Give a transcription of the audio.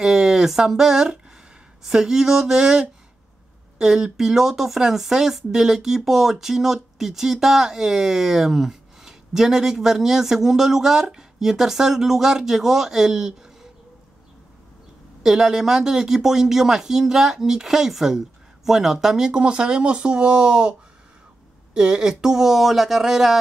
Samber, seguido de el piloto francés del equipo chino Techeetah, Generic Vernier en segundo lugar, y en tercer lugar llegó el alemán del equipo indio Mahindra, Nick Heidfeld. Bueno, también como sabemos estuvo la carrera.